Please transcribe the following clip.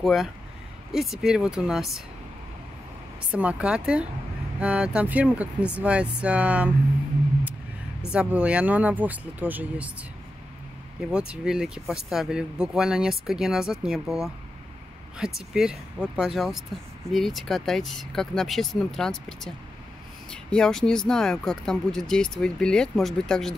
И теперь вот у нас самокаты. Там фирма как-то называется, забыла я, но она в Осло тоже есть. И вот велики поставили. Буквально несколько дней назад не было. А теперь вот, пожалуйста, берите, катайтесь, как на общественном транспорте. Я уж не знаю, как там будет действовать билет. Может быть, также.